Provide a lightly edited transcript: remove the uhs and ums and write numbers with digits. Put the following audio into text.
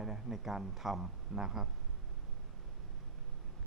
นะในการทำนะครับ